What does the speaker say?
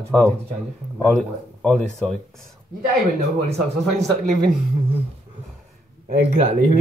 Oh. To change it. Oli Sykes. You don't even know who Oli Sykes was when you started living. Exactly.